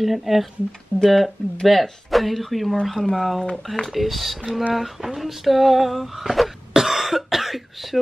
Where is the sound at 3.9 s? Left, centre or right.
Centre.